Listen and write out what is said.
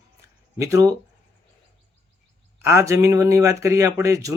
મિત્રો, આ જમીનની વાત કરીએ આપણે.